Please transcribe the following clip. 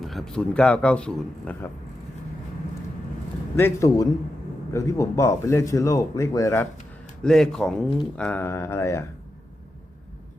นะครับ0990นะครับ เลข0อย่างที่ผมบอกเป็นเลขเชื้อโรคเลขไวรัส เลขของอะไรอ่ะ